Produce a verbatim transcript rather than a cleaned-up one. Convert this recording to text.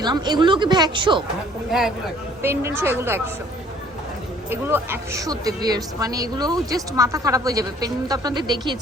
এগুলো কি ভাই একশো? হ্যাঁ, এগুলো। পেন্ডেন্ট সহ এগুলো একশো, এগুলো একশোতে ভিউয়ার্স, মানে এগুলো জাস্ট মাথা খারাপ হয়ে যাবে। পেন্ডেন্ট তো আপনাদের দেখিয়েছি।